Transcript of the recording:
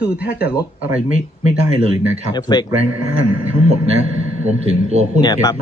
คือแทบจะลดอะไรไม่ได้เลยนะครับ เอฟเฟกต์ ถูกแรงต้านทั้งหมดนะ รวมถึงตัวหุ้น เนี่ยปรับ